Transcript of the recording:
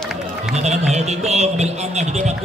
Dinyatakan holding ball kembali Angga di depan.